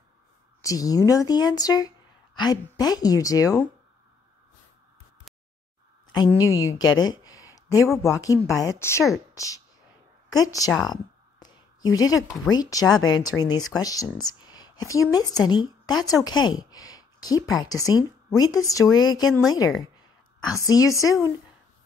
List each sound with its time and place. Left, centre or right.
0.6 s speech: centre
6.1 s speech: centre
7.0 s a sound: centre
8.0 s speech: centre
10.7 s speech: centre
11.3 s a sound: centre
12.4 s speech: centre
16.3 s a sound: centre
17.5 s speech: centre
20.5 s speech: centre